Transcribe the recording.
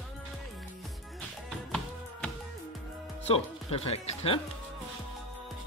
So, perfekt. He?